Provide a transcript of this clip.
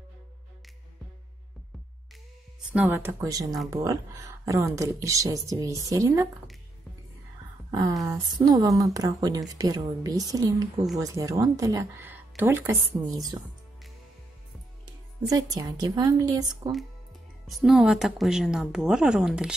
Снова такой же набор, рондель и 6 бисеринок. Снова мы проходим в первую бисеринку возле ронделя, только снизу. Затягиваем леску. Снова такой же набор, рондель,